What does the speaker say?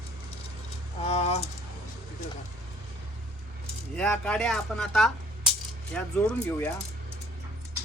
इकडं का? ह्या काड्या आपण आता ह्या जोडून घेऊया.